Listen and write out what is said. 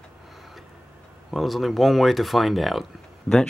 Well, there's only one way to find out. That